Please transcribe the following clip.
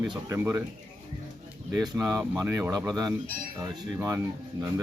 સપ્ટેમ્બરે દેશના માનનીય વડાપ્રધાન શ્રીમાન નરેન્દ્ર.